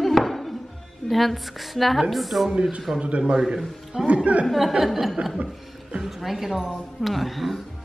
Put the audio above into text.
Dansk snaps. Then you don't need to come to Denmark again. You drank it all.